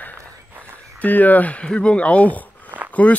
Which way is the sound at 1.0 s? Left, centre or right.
Left.